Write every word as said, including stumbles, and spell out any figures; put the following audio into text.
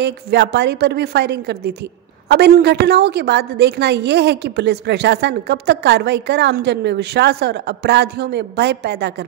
एक व्यापारी पर भी फायरिंग कर दी थी। अब इन घटनाओं के बाद देखना यह है कि पुलिस प्रशासन कब तक कार्रवाई कर आमजन में विश्वास और अपराधियों में भय पैदा कर।